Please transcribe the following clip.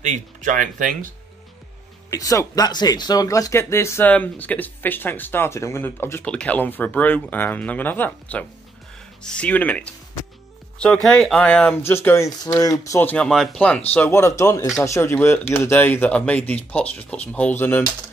These giant things. So that's it. So let's get this fish tank started. I've just put the kettle on for a brew, and I'm gonna have that. So see you in a minute. So okay, I am just going through sorting out my plants. So what I've done is I showed you the other day that I've made these pots, just put some holes in them.